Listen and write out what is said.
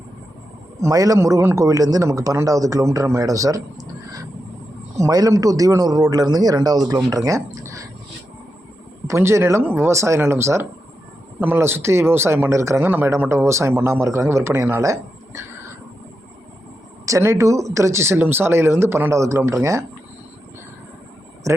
மயிலம் முருகன் கோவிலேருந்து நமக்கு 12வது கிலோமீட்டர் நம்ம இடம் சார். மயிலம் டு தீவனூர் ரோட்லேருந்துங்க 2வது கிலோமீட்டருங்க. புஞ்சை நிலம், விவசாய நிலம் சார். நம்மளை சுற்றி விவசாயம் பண்ணியிருக்கிறாங்க. நம்ம இடம் மட்டும் விவசாயம் பண்ணாமல் இருக்கிறாங்க விற்பனையினால். சென்னை டு திருச்சி செல்லும் சாலையிலிருந்து 12வது கிலோமீட்டருங்க.